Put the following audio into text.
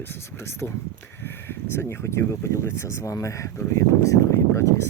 Ісусу Христу! Сьогодні хотів би поділитися з вами, дорогі друзі, дорогі браті і